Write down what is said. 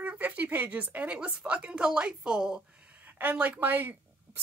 150 pages, and it was fucking delightful. And like my